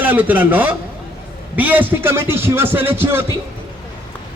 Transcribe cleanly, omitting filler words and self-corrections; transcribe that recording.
मित्रांनो, BST committee शिवसेनेची होती.